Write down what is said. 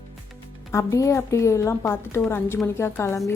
அப்படியே எல்லாம் பார்த்துட்டு ஒரு 5 மணிக்காக கிளம்பி.